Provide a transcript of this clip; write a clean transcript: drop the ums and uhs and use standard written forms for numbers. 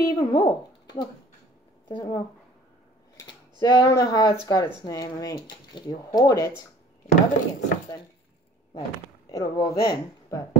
Even roll. Look, it doesn't roll. So I don't know how it's got its name. I mean, if you hold it, you rub it against something, like, it'll roll then, but.